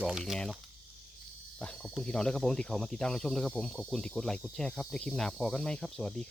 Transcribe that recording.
ออกอีกแน่เนาะ ไปขอบคุณพี่น้องด้วยครับผมที่เขามาติดตามรับชมด้วยครับผมขอบคุณที่กดไลค์กดแชร์ครับได้คลิปหน้าพอกันไหมครับสวัสดี